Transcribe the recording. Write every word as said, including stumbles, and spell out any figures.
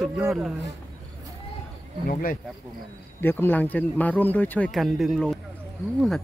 สุดยอดเลย ยกเลย เดี๋ยวกำลังจะมาร่วมด้วยช่วยกันดึงลงนู่นน่ะ